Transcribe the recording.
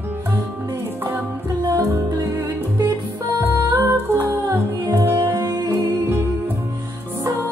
เมฆดำกล้ำกลืนปิดฟ้ากว้างใหญ่